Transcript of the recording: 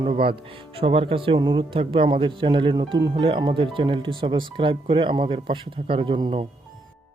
ধন্যবাদ। সবার কাছে অনুরোধ থাকবে, আমাদের চ্যানেলে নতুন হলে আমাদের চ্যানেলটি সাবস্ক্রাইব করে আমাদের পাশে থাকার জন্য।